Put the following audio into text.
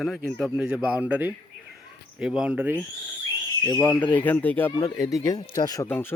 না, কিন্তু আপনি যে বাউন্ডারি, এই বাউন্ডারি এখান থেকে আপনার এদিকে 4 শতাংশ।